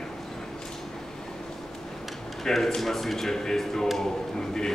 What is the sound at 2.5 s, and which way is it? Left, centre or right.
Speech, centre.